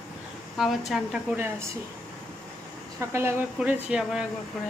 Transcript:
আবার চানটা করে আসি। সকালে একবার করেছি, আবার একবার করে।